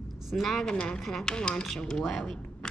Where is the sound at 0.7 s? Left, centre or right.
Centre.